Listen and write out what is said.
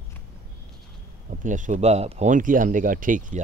अपने सुबह फ़ोन किया, हमने कहा ठीक किया।